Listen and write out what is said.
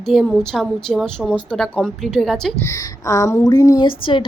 দিয়ে মোছামুছি আমার সমস্তটা কমপ্লিট হয়ে গেছে। মুড়ি নিয়ে এসছে।